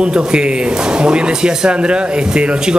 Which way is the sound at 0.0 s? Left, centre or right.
Right.